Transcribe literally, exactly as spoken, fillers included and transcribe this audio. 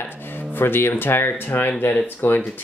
For the entire time that it's going to